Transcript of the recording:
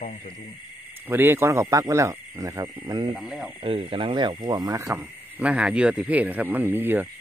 พอดีก้อนเขาปักไว้แล้วนะครับ มัน กำลังแล้ว เออ กำลังแล้ว เพราะว่ามาค่ำ มาหาเหยื่อตี้เพ่นะครับ มันมีเหยื่อ